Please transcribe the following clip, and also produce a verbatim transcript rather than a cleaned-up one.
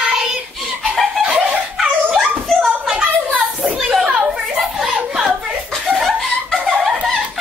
I love pillow fights. I love sleepovers. Sleepovers.